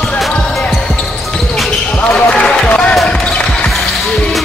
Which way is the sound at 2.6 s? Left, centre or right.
Left.